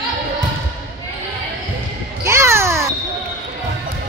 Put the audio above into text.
Yeah.